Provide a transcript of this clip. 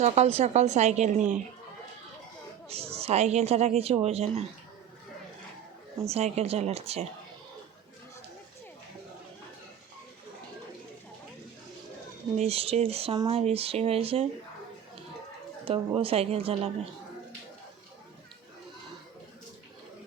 সকাল সকাল সাইকেল নিয়ে, সাইকেল ছাড়া কিছু বোঝে না, সাইকেল চালাচ্ছে। বৃষ্টির সময় বৃষ্টি হয়েছে, তবুও সাইকেল চালাবে।